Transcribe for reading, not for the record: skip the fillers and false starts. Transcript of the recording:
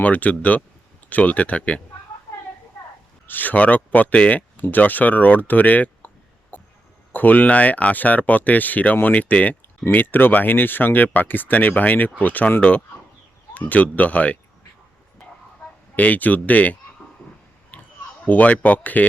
যুদ্ধ চলতে থাকে। সড়ক পথে যশোর রোড ধরে খুলনায় আসার পথে শিরোমণিতে মিত্র বাহিনীর সঙ্গে পাকিস্তানি বাহিনীর প্রচণ্ড যুদ্ধ হয়। এই যুদ্ধে উভয় পক্ষে